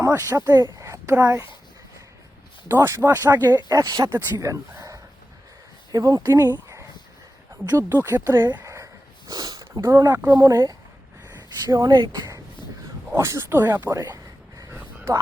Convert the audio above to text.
আমার সাথে প্রায় 10 মাস আগে একসাথে ছিলেন এবং তিনি যুদ্ধক্ষেত্রে ড্রোন আক্রমণে সে অনেক অসুস্থ হয়ে পড়ে। তো।